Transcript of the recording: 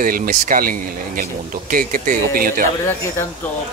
Del mezcal en el mundo. ¿Qué opinión te da? La verdad que tanto.